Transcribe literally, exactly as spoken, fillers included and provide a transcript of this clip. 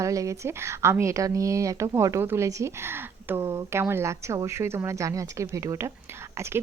লেগেছে। আমি এটা নিয়ে একটা ফটোও তুলেছি। তো কেমন লাগছে অবশ্যই তোমরা জানো আজকের ভিডিওটা। আজকে।